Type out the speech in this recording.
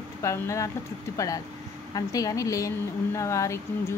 ఉన్న దాంట్లో తృప్తి పడాలి. అంతేగాని లేని ఉన్నవారికి.